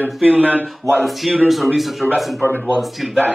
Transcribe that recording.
Finland while the students or researcher resident permit was still valid.